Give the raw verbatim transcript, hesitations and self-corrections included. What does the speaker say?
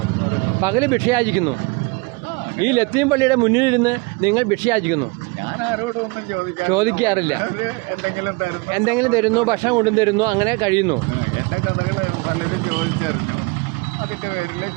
പകല് ഭിക്ഷയാചിക്കുന്നു. ഈ ലത്തീൻ പള്ളിയുടെ മുന്നിലിരുന്ന് നിങ്ങൾ ഭിക്ഷയാചിക്കുന്നു. ഞാൻ ആരോടും ഒന്നും ചോദിക്കാറില്ല. ചോദിക്കാറില്ല. അവര് എന്തെങ്കിലും തരുന്നു, എന്തെങ്കിലും തരുന്നു, ഭക്ഷണം കൊണ്ടു തരുന്നു, അങ്ങനെ കഴിയുന്നു. എന്റെ കഥകൾ പലരും ചോദിച്ചറിഞ്ഞു. അതിന്റെ പേരിൽ.